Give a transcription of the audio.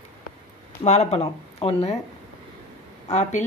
வாழைப்பழம் 1, ஆப்பிள்.